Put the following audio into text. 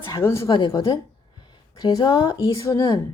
작은 수가 되거든. 그래서 이 수는